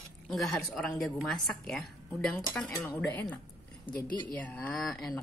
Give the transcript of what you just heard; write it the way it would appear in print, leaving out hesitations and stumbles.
Nggak harus orang jago masak ya. Udang tuh kan emang udah enak. Jadi ya enak.